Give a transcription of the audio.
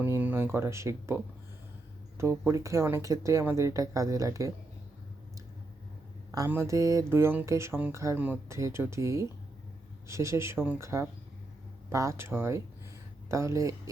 নির্ণয় করা শিখব। তো পরীক্ষায় অনেক ক্ষেত্রেই আমাদের এটা কাজে লাগে। আমাদের দুই অঙ্কের সংখ্যার মধ্যে যদি শেষের সংখ্যা 5 হয়, তাহলে।